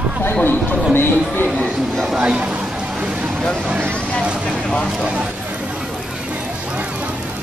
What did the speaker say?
最後にちょっとメインステージでお進みください。